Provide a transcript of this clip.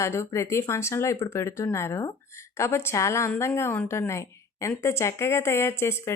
కాదు, ప్రతి ఫంక్షన్లో ఇప్పుడు పెడుతున్నారు. కాబట్టి చాలా అందంగా ఉంటున్నాయి. ఎంత చక్కగా తయారు చేసి.